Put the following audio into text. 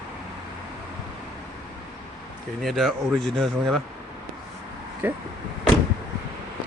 Okay, ini ada original semuanya lah. Okay.